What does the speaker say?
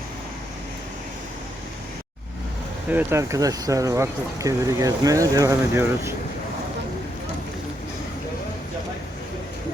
Evet arkadaşlar, Vakfıkebir'i gezmeye devam ediyoruz.